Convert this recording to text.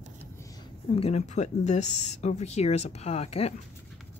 I'm going to put this over here as a pocket.